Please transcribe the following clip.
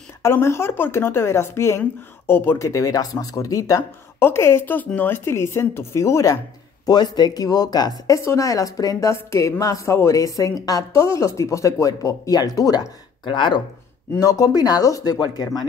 A lo mejor porque no te verás bien, o porque te verás más gordita, o que estos no estilicen tu figura. Pues te equivocas, es una de las prendas que más favorecen a todos los tipos de cuerpo y altura, claro, no combinados de cualquier manera.